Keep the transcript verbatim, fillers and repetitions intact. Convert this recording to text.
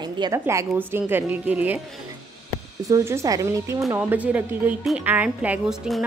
दिया था flag hosting करने के लिए। सो, जो सेरेमनी थी वो नौ बजे रखी गई थी and flag hosting ना।